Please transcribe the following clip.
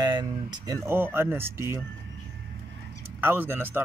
And in all honesty, I was gonna start.